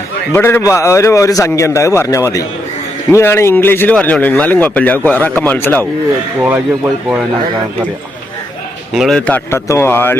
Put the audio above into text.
ഇവിടെ ഒരു സംഖ്യ ഉണ്ട്, അത് പറഞ്ഞാൽ മതി. ഇനി വേണമെങ്കിൽ ഇംഗ്ലീഷിൽ പറഞ്ഞോളൂ, എന്നാലും കുഴപ്പമില്ല, അത് കുറെയൊക്കെ മനസ്സിലാവും. കോളേജിൽ പോയി പോയാൽ അറിയാം. നിങ്ങൾ തട്ടത്തും ആളി.